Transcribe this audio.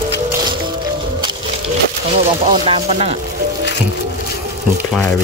បងប្អូនដើមប៉ុណ្ណឹង ផ្លែ។